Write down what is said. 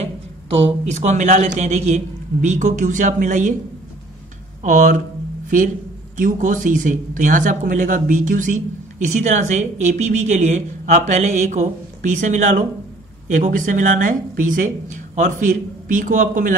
तो इसको हम मिला लेते हैं। देखिए B को Q से आप मिलाइए और फिर Q को C से, तो यहाँ से आपको मिलेगा BQC। इसी तरह से APB के लिए आप पहले A को P से मिला लो, A को किससे मिलाना है, P से, और फिर P को आपको मिला।